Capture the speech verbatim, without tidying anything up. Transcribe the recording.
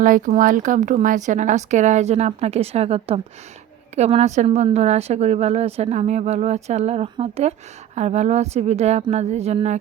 আলাইকুম, welcome to my channel. আজকের আয়োজনে আপনাকে স্বাগতম। কেমন আছেন বন্ধুরা? আশা করি ভালো আছেন। আমিও ভালো আছি আল্লাহর রহমতে, আর ভালো আছি বিদায় আপনাদের জন্য।